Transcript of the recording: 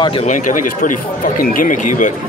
Rocketlink. I think it's pretty fucking gimmicky, but